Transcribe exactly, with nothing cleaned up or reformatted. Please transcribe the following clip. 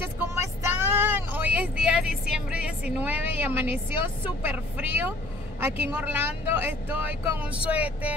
¿Cómo están? Hoy es día diciembre diecinueve y amaneció súper frío aquí en Orlando. Estoy con un suéter.